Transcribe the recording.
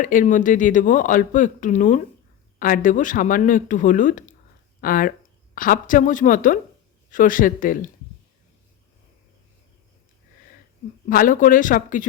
এর মধ্যে দিয়ে দেবো অল্প একটু নুন, আর দেবো সামান্য একটু হলুদ আর হাফ চামচ মতন সর্ষের তেল। ভালো করে সব কিছু।